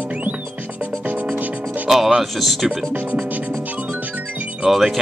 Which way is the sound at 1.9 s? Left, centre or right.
Centre.